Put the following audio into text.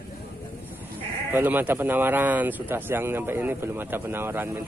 Belum ada penawaran, sudah siang sampai ini belum ada penawaran.